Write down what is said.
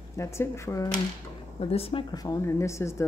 That's it for this microphone, and this is the